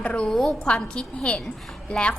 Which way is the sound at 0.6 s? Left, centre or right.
Centre.